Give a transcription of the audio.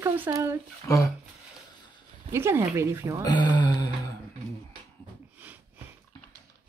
Comes out. You can have it if you want.